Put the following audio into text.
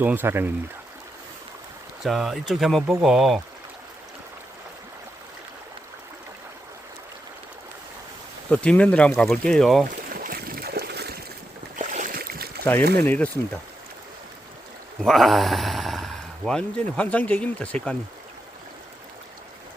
좋은 사람입니다. 자, 이쪽에 한번 보고 또 뒷면으로 한번 가볼게요. 자, 옆면은 이렇습니다. 와, 완전히 환상적입니다, 색감이.